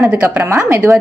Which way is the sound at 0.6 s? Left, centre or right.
Right.